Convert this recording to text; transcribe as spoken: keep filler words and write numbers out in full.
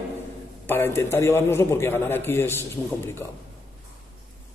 para intentar llevárnoslo, porque ganar aquí es, es muy complicado.